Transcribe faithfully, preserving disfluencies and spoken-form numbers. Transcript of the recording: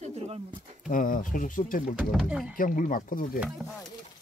들어갈 물. 어, 어, 소죽 숲에 물 들어가고. 그냥 물 막 퍼도 돼.